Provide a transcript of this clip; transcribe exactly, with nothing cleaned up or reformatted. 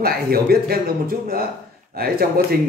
Lại hiểu biết thêm được một chút nữa. Đấy, trong quá trình.